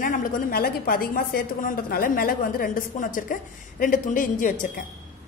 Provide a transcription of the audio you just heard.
ஏன்னா நம்மளுக்கு வந்து மிளகு இப்போ அதிகமாக சேர்த்துக்கணுன்றதுனால மிளகு வந்து 2 ஸ்பூன் வச்சுருக்கேன், 2 துண்டு இஞ்சி வச்சுருக்கேன்.